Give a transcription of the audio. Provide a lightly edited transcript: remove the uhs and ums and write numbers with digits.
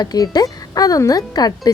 ആക്കിയിട്ട് അതൊന്ന് കട്ട്.